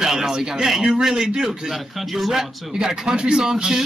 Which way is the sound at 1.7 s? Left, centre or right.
Centre.